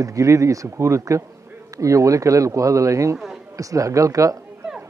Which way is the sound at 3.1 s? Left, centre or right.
Centre.